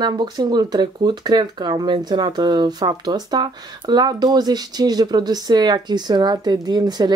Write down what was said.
În unboxing-ul trecut, cred că am menționat faptul ăsta, la 25 de produse achiziționate din